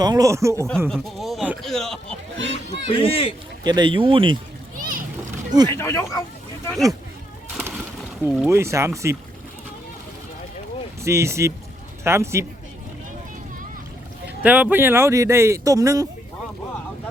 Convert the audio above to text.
2 โล โอ้โห บอกคือแล้ว ลูกพี่ แกได้อยู่นี่ อุ้ย โอ้ย 30 40 30 แต่ว่าพ่อใหญ่เหลาดีได้ต้มหนึ่ง